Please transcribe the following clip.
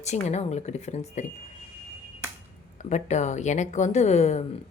வச்சிங்கன்னா உங்களுக்கு டிஃப்ரென்ஸ் தெரியும். பட் எனக்கு வந்து.